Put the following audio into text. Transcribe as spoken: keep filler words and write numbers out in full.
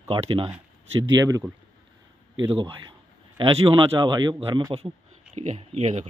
काटती ना है, सीधी है बिल्कुल। ये देखो भाई, ऐसी होना चाहिए भाई घर में पशु, ठीक है। ये देखो।